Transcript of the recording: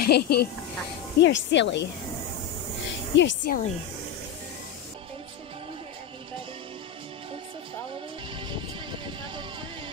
You're silly. You're silly. Thanks for being here, everybody. Thanks for following. Thanks for your love of words.